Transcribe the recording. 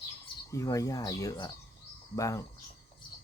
ที่ว่าหญ้าเยอะอะ บ้าง